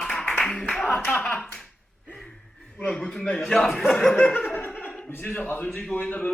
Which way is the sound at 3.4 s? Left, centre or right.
Centre.